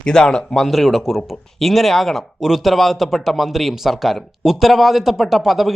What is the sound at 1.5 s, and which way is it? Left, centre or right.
Speech, centre.